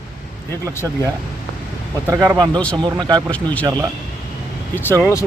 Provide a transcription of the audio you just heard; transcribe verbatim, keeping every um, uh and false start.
एक लक्षात घ्या, पत्रकार बांधव समोरनं काय प्रश्न विचारला, ही चळवळ.